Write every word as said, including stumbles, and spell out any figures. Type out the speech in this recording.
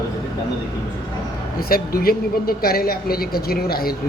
त्यांना देखील मी सूचना आणि साहेब, दुय्यम निबंधक कार्यालय आपलं जे कचेरीवर आहे.